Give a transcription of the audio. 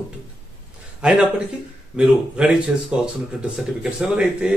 ఉంటుంది. అయినప్పటికీ మీరు రెడీ చేసుకోవాల్సినటువంటి సర్టిఫికెట్స్ ఎవరైతే